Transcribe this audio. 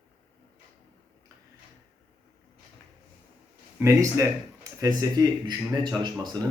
Melis'le felsefi düşünme çalışmasının